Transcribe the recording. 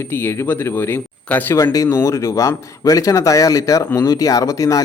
170 രൂപ വരെയും, കശുവണ്ടി 100 രൂപ, വെളിച്ചെണ്ണ തയ്യാർ ലിറ്റർ 364.